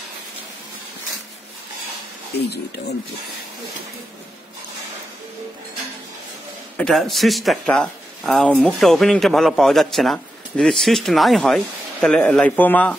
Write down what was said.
এই যে এটা অল্প, এটা সিস্ট একটা, মুখটা ওপেনিংটা ভালো পাওয়া যাচ্ছে না। যদি সিস্ট নাই হয় তাহলে লাইপোমা।